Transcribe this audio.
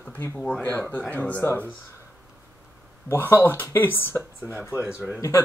The people work at that do the stuff. Well, okay, so it's in that place, right? Yeah,